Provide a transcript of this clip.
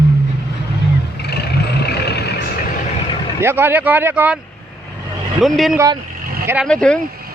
เดี๋ยวก่อนเดี๋ยวก่อนเดี๋ยวก่อน ลุนดินก่อนแกดันไม่ถึง